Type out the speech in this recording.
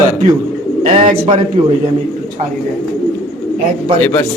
Pure, একবারে pure. এই যে আমি একটু ছাড়ি দেয় একবারে। এবার।